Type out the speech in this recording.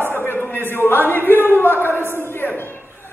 Pe Dumnezeu la nivelul la care suntem.